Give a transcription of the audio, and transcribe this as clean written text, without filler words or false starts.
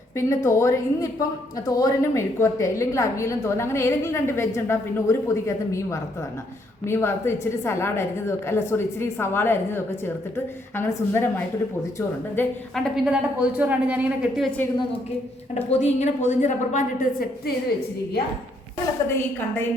പിന്നെ തോരൻ, ഇന്നിപ്പം തോരനും മെഴുക്കുവരട്ടിയാണ്, ഇല്ലെങ്കിൽ അവിയലും തോരനും, അങ്ങനെ ഏതെങ്കിലും രണ്ട് വെജ് ഉണ്ടാകും. പിന്നെ ഒരു പൊതിക്കകത്ത് മീൻ വറുത്തതാണ്. മീൻ വറുത്ത് ഇച്ചിരി സലാഡ് അരിഞ്ഞതൊക്കെ, അല്ല സോറി, ഇച്ചിരി സവാള അരിഞ്ഞതൊക്കെ ചേർത്തിട്ട് അങ്ങനെ സുന്ദരമായിട്ടൊരു പൊതിച്ചോറുണ്ട്. അതെ അണ്ട പിന്നെ ദാണ്ട പൊതിച്ചോറാണ് ഞാനിങ്ങനെ കെട്ടി വെച്ചേക്കുന്നത് നോക്കി. അണ്ട പൊതി ഇങ്ങനെ പൊതിഞ്ഞ് റബ്ബർ ബാൻഡ് ഇട്ട് സെറ്റ് ചെയ്ത് വെച്ചിരിക്കുക. അതൊക്കെ ഈ കണ്ടെയ്നർ.